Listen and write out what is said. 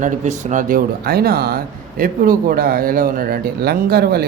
నడిపిస్తున్న దేవుడు. అయినా ఎప్పుడు కూడా ఎలా ఉన్నాడంటే లంగర్ వలె.